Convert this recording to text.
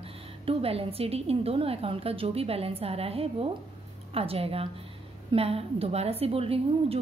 To balance CD, इन दोनों account का जो भी बैलेंस आ रहा है वो आ जाएगा। मैं दोबारा से बोल रही हूँ, जो।